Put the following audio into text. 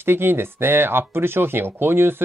的にですね、Apple 商品を購入す